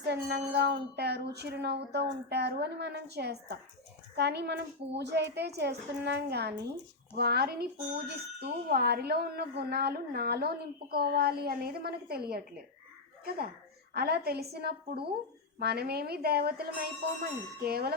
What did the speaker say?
ప్రసన్నంగా ఉంటారు, చిరునవ్వుతో ఉంటారు అని మనం చేస్తాం. కానీ మనం పూజ అయితే చేస్తున్నాం కానీ వారిని పూజిస్తూ వారిలో ఉన్న గుణాలు నాలో నింపుకోవాలి అనేది మనకు తెలియట్లేదు కదా. అలా తెలిసినప్పుడు మనమేమి దేవతలం అయిపోమండి. కేవలం.